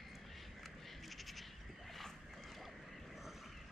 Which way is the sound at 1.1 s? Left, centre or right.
Centre.